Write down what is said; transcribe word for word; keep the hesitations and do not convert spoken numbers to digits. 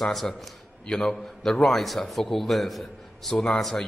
That, uh, you know, the right focal length, so that uh,